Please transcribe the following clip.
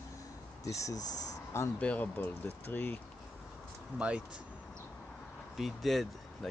This is unbearable. The tree might be dead.